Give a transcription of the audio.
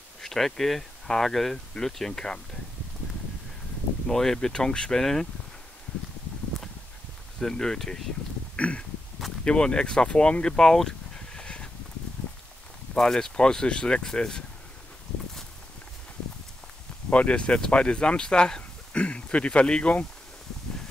Strecke Hagel-Lütjenkamp. Neue Betonschwellen sind nötig. Hier wurden extra Formen gebaut, weil es preußisch 6 ist. Heute ist der zweite Samstag für die Verlegung.